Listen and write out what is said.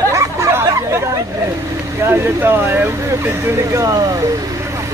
Gade, gade, gade, to, e, ou pé lé gars.